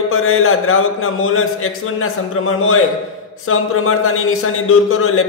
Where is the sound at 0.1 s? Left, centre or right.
Left.